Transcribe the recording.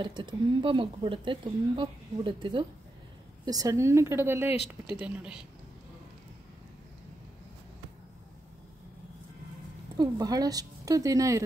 ಇರುತ್ತೆ, ತುಂಬ ಮೊಗ್ಗು ಬಿಡುತ್ತೆ, ತುಂಬ ಹೂ ಬಿಡುತ್ತೆ. ಇದು ಸಣ್ಣ ಗಿಡದಲ್ಲೇ ಎಷ್ಟು ಬಿಟ್ಟಿದೆ ನೋಡಿ. ಇದು ಬಹಳಷ್ಟು ದಿನ ಇರುತ್ತೆ.